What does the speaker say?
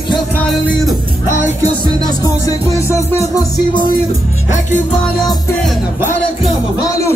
Que eu caio lindo, ai que eu sei das consequências, mesmo assim vou indo. É que vale a pena, vale a cama, vale o